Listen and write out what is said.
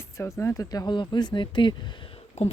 Це, от, знаєте, для голови знайти.